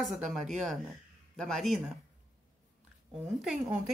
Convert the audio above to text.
Da Mariana? Da Marina? Ontem.